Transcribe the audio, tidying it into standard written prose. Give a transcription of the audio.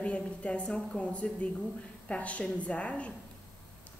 Réhabilitation de conduite d'égout par chemisage.